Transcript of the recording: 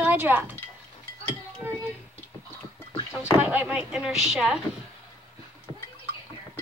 I drop. Sounds quite like my inner chef.